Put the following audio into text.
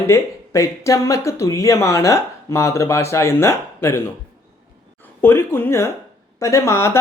പെറ്റമ്മക്ക് തുല്യമാണ് മാതൃഭാഷ എന്ന് വരുന്നു. ഒരു കുഞ്ഞ് തന്റെ.